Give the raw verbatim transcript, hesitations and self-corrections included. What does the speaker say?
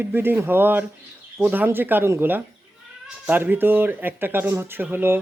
Breeding হওয়ার প্রধান যে কারণগুলা, তার ভিতর একটা কারণ হচ্ছে হলো।